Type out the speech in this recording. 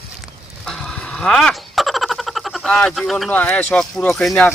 હા, આ જીવનનો આયા શોખ પૂરો કરીને.